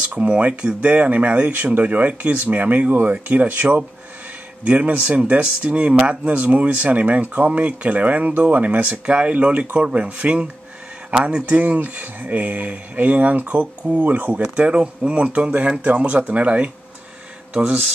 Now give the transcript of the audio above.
Como XD, Anime Addiction, Dojo X, mi amigo de Kira Shop, Diermensen Destiny, Madness, Movies, Anime and Comic, Que Le Vendo, Anime Sekai, Lolicorp, en fin, Anything, Ayan Koku, El Juguetero, un montón de gente vamos a tener ahí. Entonces